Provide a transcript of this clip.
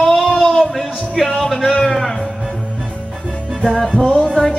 Oh, Miss Governor. The polls are